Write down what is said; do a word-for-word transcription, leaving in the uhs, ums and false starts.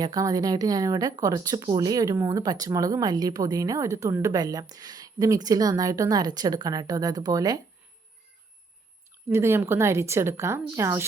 അതിനായിട്ട് ഞാനിവിടെ കുറച്ച് പുളി, ഒരു മൂന്ന് പച്ചമുളക്, മല്ലി, പുതിന, ഒരു തുണ്ട് വെല്ലം. ഇത് മിക്സിയിൽ നന്നായിട്ടൊന്ന് അരച്ചെടുക്കണം കേട്ടോ. അതുപോലെ ഇത് നമുക്കൊന്ന് അരിച്ചെടുക്കാം. ആവശ്യം.